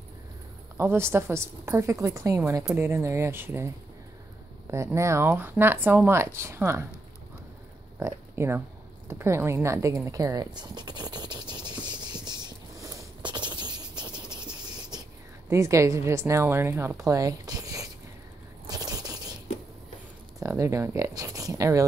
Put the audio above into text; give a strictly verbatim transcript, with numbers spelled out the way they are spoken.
All this stuff was perfectly clean when I put it in there yesterday. But now, not so much, huh? But, you know, apparently not digging the carrots. These guys are just now learning how to play. So they're doing good. I really